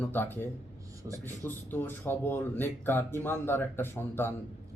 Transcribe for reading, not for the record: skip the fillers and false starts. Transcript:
তাকে একটি সুস্থ সবল নেককার ইমানদার একটা সন্তান।